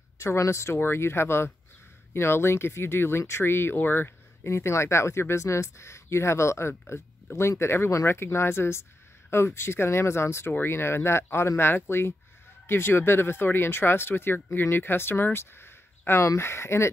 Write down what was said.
to run a store. You'd have a link if you do Linktree or anything like that with your business. You'd have a link that everyone recognizes. Oh, she's got an Amazon store, you know, and that automatically gives you a bit of authority and trust with your new customers. And it